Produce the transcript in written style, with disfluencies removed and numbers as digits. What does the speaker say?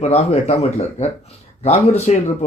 இப்போ ராகு 8ஆம் வீட்டில் இருக்கார். ராகு திசையில்.